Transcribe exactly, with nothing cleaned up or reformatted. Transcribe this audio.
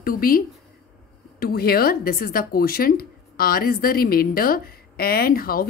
To be two here. This is the quotient, r is the remainder, and how